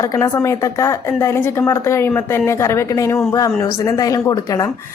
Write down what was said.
വറുക്കണ സമയത്തൊക്കെ എന്തായാലും ചിക്കൻ വറുത്ത് കഴിയുമ്പോൾ തന്നെ കറി വെക്കണതിന് മുമ്പ് അമ്നൂസിന് എന്തായാലും കൊടുക്കണം.